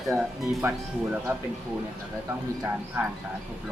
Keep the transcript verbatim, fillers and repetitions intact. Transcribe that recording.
จะมีบัตรครูแล้วก็เป็นครูเนี่ยเราก็ต้องมีการผ่านการอบรม